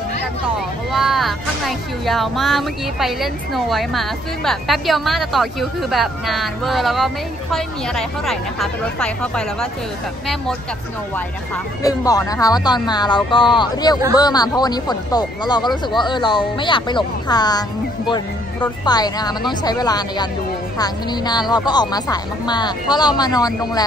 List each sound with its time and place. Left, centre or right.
0.9 s speech: centre
11.1 s a woman's voice: centre